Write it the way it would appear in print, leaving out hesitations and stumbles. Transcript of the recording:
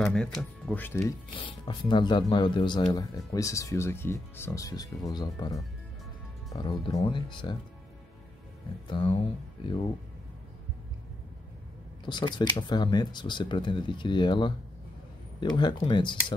Ferramenta, gostei. A finalidade maior de usar ela é com esses fios aqui, são os fios que eu vou usar para o drone, certo? Então eu estou satisfeito com a ferramenta. Se você pretende adquirir ela, eu recomendo, sinceramente.